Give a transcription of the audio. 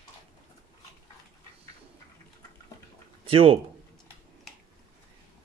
Tube.